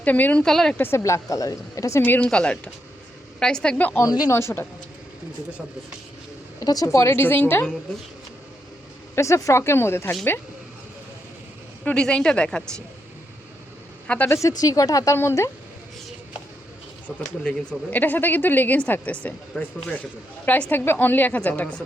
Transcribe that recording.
একটা maroon colour, একটা হচ্ছে ব্ল্যাক কালার। এটা হচ্ছে মেরুন কালারটা, প্রাইস থাকবে অনলি 900 টাকা। 3 থেকে 7 বছর। এটা হচ্ছে পরের ডিজাইনটা। মধ্যে। এটা হচ্ছে ফ্রকের মধ্যে থাকবে। একটু ডিজাইনটা দেখাচ্ছি। হাতাটা হচ্ছে থ্রি কট হাতার মধ্যে। সাথে আপনার লেগিংস হবে। এটার সাথে কিন্তু লেগিংস থাকতেছে। প্রাইস পড়বে 1000। প্রাইস থাকবে অনলি 1000 টাকা।